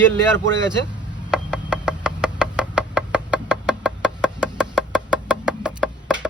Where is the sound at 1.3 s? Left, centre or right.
Centre.